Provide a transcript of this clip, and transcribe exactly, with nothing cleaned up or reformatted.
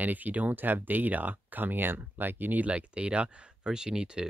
And if you don't have data coming in, like you need like data, first you need to